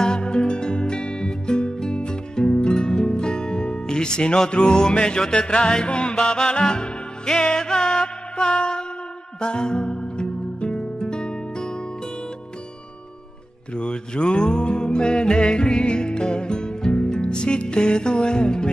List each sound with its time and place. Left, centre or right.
0.0 s music: left
13.7 s music: left